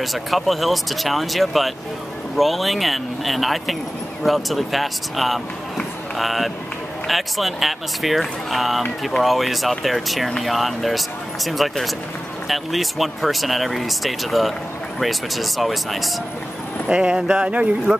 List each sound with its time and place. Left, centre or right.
0.0 s speech: centre
16.8 s speech: centre
17.9 s speech: centre